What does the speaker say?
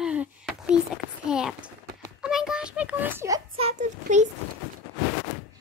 Please accept. Oh my gosh, you accepted. Please.